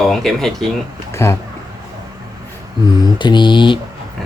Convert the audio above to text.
2แกไม่ให้ทิ้ง ครับ ทีนี้